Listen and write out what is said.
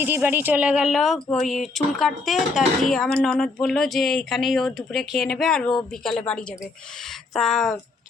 দিদি বাড়ি চলে গেল ওই চুল কাটতে। তা দিয়ে আমার ননদ বললো যে এখানেই ও দুপুরে খেয়ে নেবে আর ও বিকালে বাড়ি যাবে। তা।